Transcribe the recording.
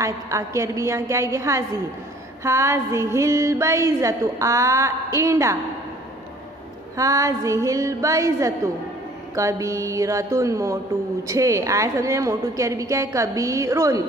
आ की अरबी यहाँ क्या आएगी? हाज़िही। हाज़िहिल बैज़तु, आ ईंडा। हाज़िहिल बैज़तु कबीरतुन, मोटू छे। आया समझ में? मोटू की अरबी क्या है? कबीरुन।